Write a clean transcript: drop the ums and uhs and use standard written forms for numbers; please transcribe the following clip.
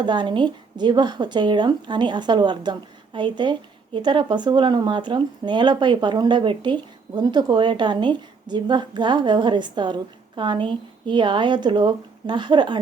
దానిని జిబహ్ చేయడం అని అసలు అర్థం. అయితే ఇతర పశువులను మాత్రం నేలపై పరుండబెట్టి గొంతు కోయటాన్ని జిబహ్గా వ్యవహరిస్తారు. కానీ ఈ ఆయతులో నహ్ర్.